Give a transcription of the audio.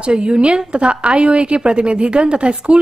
Union तथा IOA के प्रतिनिधिगण तथा स्कूल।